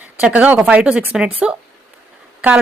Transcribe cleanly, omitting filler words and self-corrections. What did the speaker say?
చక్కగా ఒక 5 to 6 minutes.